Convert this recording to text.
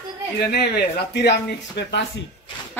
Ida-ne'e be, la tuir ami-nia ekspektasi.